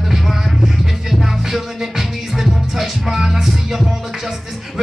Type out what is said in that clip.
Divine. If you're not feeling it, please, then don't touch mine. I see your hall of justice.